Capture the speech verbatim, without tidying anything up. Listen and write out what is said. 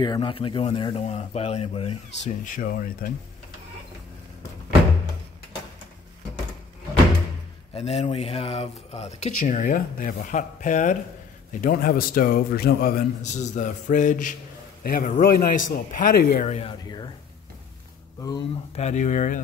Here, I'm not gonna go in there. I don't wanna violate anybody, see any show or anything. And then we have uh, the kitchen area. They have a hot pad. They don't have a stove. There's no oven. This is the fridge. They have a really nice little patio area out here. Boom, patio area.